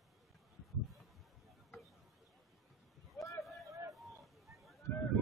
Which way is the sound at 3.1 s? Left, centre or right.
Left.